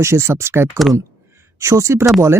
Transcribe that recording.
অবশ্যই সাবস্ক্রাইব করুন। সচিবরা বলেন।